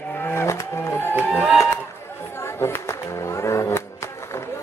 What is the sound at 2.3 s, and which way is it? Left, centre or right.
Music, left.